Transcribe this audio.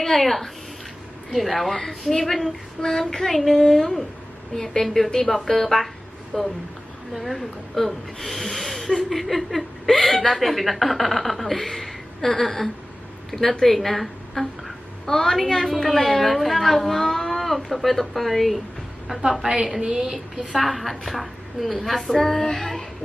ไงอ่ะ อยู่แล้วอะ นี่เป็นร้านไข่น้ำเนี่ยเป็น beauty blogger ปะเอิ่ม มันไม่ถูกกัน เอิ่ม ปิดหน้าเต็มปิดหน้า อ่ะอ่ะอ่ะถึงหน้าตัวเองนะอ่ะอ๋อ นี่ไงฟูกันแล้วน่ารักมากต่อไปต่อไป อันต่อไปอันนี้พิซซ่าฮัทค่ะ1150 พิซซ่า